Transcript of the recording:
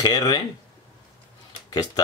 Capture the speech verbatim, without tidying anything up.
G R, que está